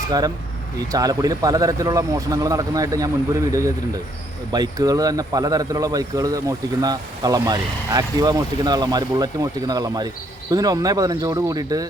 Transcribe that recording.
നമസ്കാരം. ഈ ചാലക്കുടിയിൽ പലതരത്തിലുള്ള മോഷണങ്ങൾ നടക്കുന്നതായിട്ട് ഞാൻ മുൻപൊരു വീഡിയോ ചെയ്തിട്ടുണ്ട്. ബൈക്കുകൾ തന്നെ പലതരത്തിലുള്ള ബൈക്കുകൾ മോഷ്ടിക്കുന്ന കള്ളന്മാർ, ആക്റ്റീവ മോഷ്ടിക്കുന്ന കള്ളന്മാർ, ബുള്ളറ്റ് മോഷ്ടിക്കുന്ന കള്ളന്മാർ. ഇപ്പോൾ ഇതിന് 1:15 കൂടിയിട്ട്